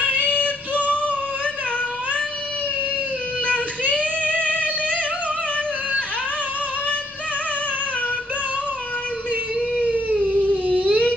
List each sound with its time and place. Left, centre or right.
0.0 s female singing: left
3.4 s singing: left
10.2 s a sound: right